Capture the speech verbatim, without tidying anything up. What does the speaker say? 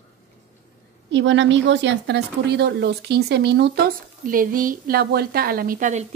Y bueno, amigos, ya han transcurrido los quince minutos. Le di la vuelta a la mitad del tiempo.